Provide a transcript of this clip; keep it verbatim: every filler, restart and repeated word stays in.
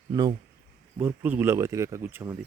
नऊ. भरपूरच गुलाब आहेत एका गुच्छामध्ये.